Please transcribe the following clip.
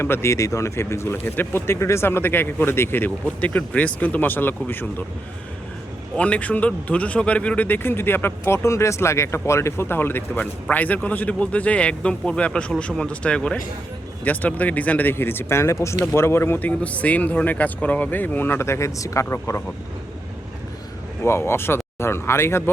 আমরা দিয়ে দিই এই ধরনের ফেব্রিক্সগুলোর ক্ষেত্রে। প্রত্যেকটা ড্রেস আপনাদেরকে এক এক করে দেখিয়ে দেবো। প্রত্যেকটা ড্রেস কিন্তু মাশাআল্লাহ খুবই সুন্দর, অনেক সুন্দর। ধৈর্য সহকারে ভিডিওটি দেখেন, যদি আপনার কটন ড্রেস লাগে একটা কোয়ালিটিফুল, তাহলে দেখতে পারেন। প্রাইসের কথা যদি বলতে যাই, একদম পড়বে আপনার 1650 টাকা করে। জাস্ট আপনাদেরকে ডিজাইনটা দেখিয়ে দিচ্ছি। প্যানেলের পোর্শনটা বরাবরের মতো কিন্তু সেম ধরনের কাজ করা হবে এবং ওনাটা দেখিয়ে দিচ্ছি, কাটওয়ার্ক করা হবে। ওয়াও, অসাধারণ। আর এই হাত।